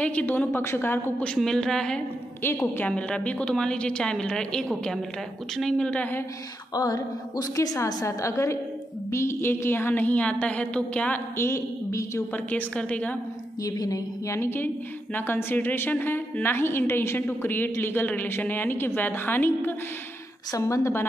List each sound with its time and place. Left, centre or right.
0.0 s a woman's voice: left
0.5 s a woman's voice: left
1.2 s a woman's voice: centre
5.8 s a woman's voice: left
6.7 s a sound: left
7.5 s a woman's voice: left
7.8 s a woman's voice: left
11.3 s a woman's voice: left
12.4 s a woman's voice: left
13.7 s a woman's voice: left
14.3 s a woman's voice: left
20.5 s a woman's voice: left